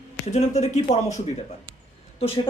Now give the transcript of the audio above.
সেজন্য আমি তাদের কী পরামর্শ দিতে পারি? তো সেটা।